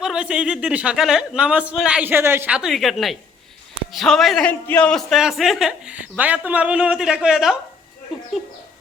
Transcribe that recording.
পড়বে ঈদের দিন সকালে নামাজ পড়ে আইসা যায় 7 উইকেট নাই। সবাই দেখেন কি অবস্থায় আছে। ভাইয়া, তোমার অনুভূতিটা কয়ে দাও।